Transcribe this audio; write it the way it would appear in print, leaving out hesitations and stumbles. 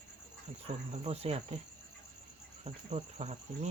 คันส้มมันบ่แซ่บเด้ คันรสฝาดสิมี